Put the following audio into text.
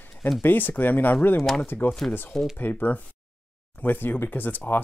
And basically, I mean, I really wanted to go through this whole paper with you because it's awesome.